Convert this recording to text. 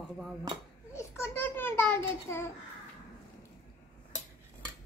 इसको दूध में डाल देते हैं।